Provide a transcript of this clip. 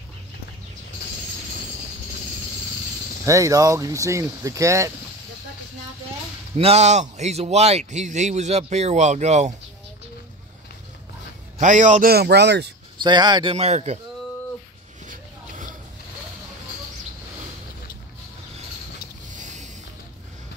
Hey, dog, have you seen the cat? The cat is not there? No, he's a white. He was up here a while ago. How y'all doing, brothers? Say hi to America. Hello.